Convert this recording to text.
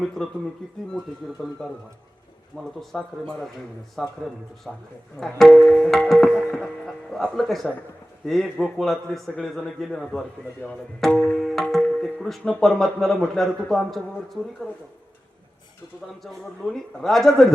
मित्र, तुम्ही किती मोठे कीर्तनकार व्हा, मला तो साखरे महाराज नाही म्हणत, साखरे म्हणतो, साखरे. आपलं कशा ते गोकुळातले सगळेजण गेले ना द्वारकेला देवाला भेटायला. ते कृष्ण परमात्म्याला म्हटले, अरे तू तो आमच्या बरोबर चोरी करत होता, तू तो आमच्या बरोबर लोणी राजा जरी.